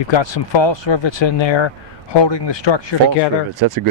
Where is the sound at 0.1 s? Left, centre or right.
Left.